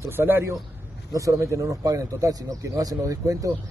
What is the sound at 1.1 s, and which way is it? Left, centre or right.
Speech, right.